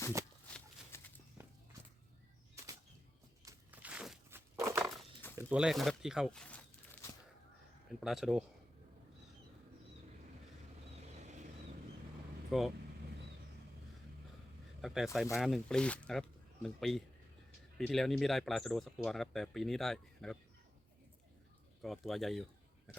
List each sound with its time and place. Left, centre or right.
0.2 s shuffling cards: centre
0.5 s horse: centre
3.4 s a sound: centre
4.9 s dog: centre
5.4 s speech: centre
7.9 s speech: centre
11.0 s vehicle: right
12.5 s speech: centre
14.8 s speech: centre
21.8 s speech: centre